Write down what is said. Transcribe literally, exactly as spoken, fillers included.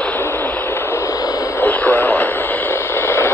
Miles per hour.